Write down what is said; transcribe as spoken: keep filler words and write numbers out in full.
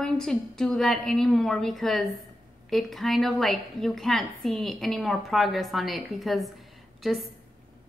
Going to do that anymore because it kind of like you can't see any more progress on it, because just